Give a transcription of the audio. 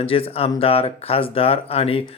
म्हणजेच आमदार, खासदार आणि